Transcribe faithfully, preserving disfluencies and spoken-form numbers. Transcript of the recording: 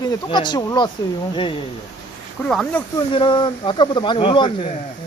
이제 똑같이 예. 올라왔어요. 예, 예, 예. 그리고 압력도 이제는 아까보다 많이 어, 올라왔네. 그렇지.